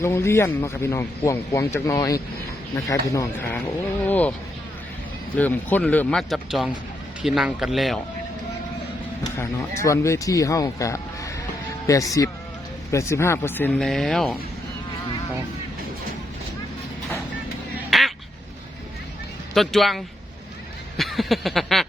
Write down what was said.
โรงเรียนเนาะครับพี่น้องกว้างกวางจักหน่อย นะคะพี่น้องค่ะโอ้ เริ่มคนเริ่มมาจับจองที่นั่งกันแล้ว นะคะเนาะส่วนเวทีเฮากะ80 85%แล้ว นะคะ อ่ะ ต้นจวง